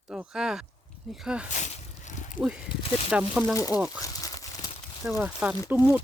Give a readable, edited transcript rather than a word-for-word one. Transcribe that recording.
ต่อค่ะ นี่ค่ะ อุ้ยเห็ดดำกำลังออก แต่ว่าสั่นตุ้มุ